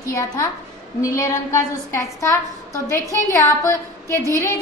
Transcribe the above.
किया था, नीले रंग का जो स्केच था। तो देखेंगे आप कि धीरे।